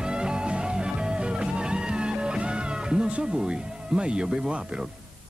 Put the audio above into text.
Non so voi, ma io bevo Aperol.